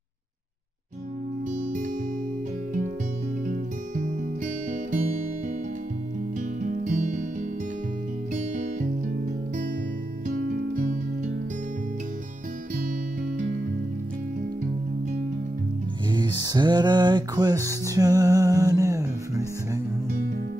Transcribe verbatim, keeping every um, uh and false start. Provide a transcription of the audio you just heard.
He said I question everything.